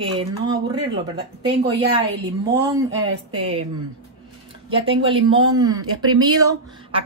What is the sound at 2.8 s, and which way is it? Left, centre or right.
Speech, right.